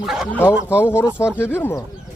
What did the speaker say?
Tavuk horoz fark ediyor mu?